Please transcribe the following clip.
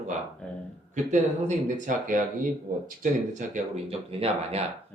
거야. 네. 그때는 상생임대차 계약이 뭐 직전임대차 계약으로 인정되냐 마냐.